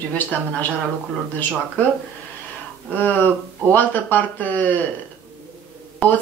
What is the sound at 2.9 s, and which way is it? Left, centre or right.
Speech, left.